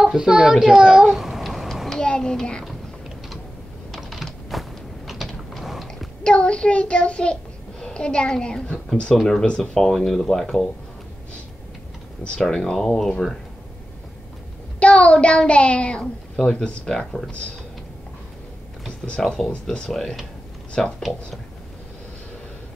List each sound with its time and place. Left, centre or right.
0.0 s a child's voice: centre
1.0 s babbling: centre
2.0 s a child's voice: centre
3.9 s mechanisms: centre
6.2 s a child's voice: left
12.2 s a child's voice: centre
14.8 s a child's voice: left
18.9 s speech: centre